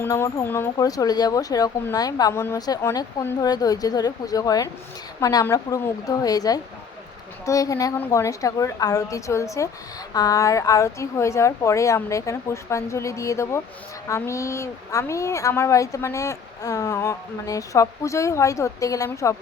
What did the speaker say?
নমো ঠোং নমো করে চলে যাব সেরকম নয়। ব্রাহ্মণ মশাই অনেকক্ষণ ধরে ধৈর্য ধরে পুজো করেন, মানে আমরা পুরো মুগ্ধ হয়ে যাই। তো এখানে এখন গণেশ ঠাকুরের আরতি চলছে, আর আরতি হয়ে যাওয়ার পরে আমরা এখানে পুষ্পাঞ্জলি দিয়ে দেবো। আমি আমি আমার বাড়িতে মানে মানে সব পুজোই হয় ধরতে গেলে, আমি সব।